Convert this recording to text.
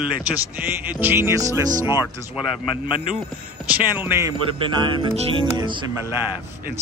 Just geniusly smart is what my new channel name would have been. I am a genius in my life. In